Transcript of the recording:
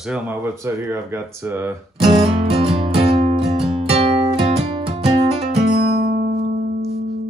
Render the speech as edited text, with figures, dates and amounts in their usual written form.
See on my website here, I've got.